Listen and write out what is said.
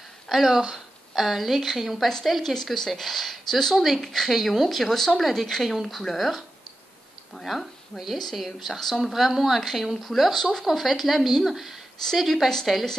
Alors, les crayons pastels, qu'est-ce que c'est? Ce sont des crayons qui ressemblent à des crayons de couleur. Voilà, vous voyez, ça ressemble vraiment à un crayon de couleur, sauf qu'en fait, la mine, c'est du pastel.